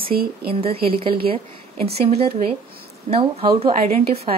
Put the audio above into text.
See in the helical gear. In similar way, now how to identify.